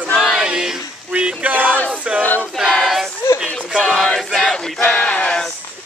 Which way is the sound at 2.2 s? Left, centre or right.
Left.